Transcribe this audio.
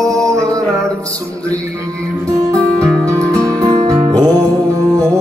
Over elv som driv. Og.